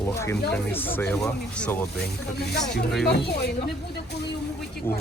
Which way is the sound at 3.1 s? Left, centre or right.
Left.